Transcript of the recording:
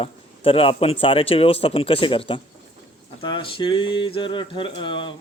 तर आपण चाऱ्याचे व्यवस्थापन कसे करता? आता शेळी जर.